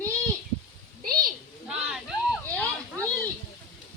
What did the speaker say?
D. A. E.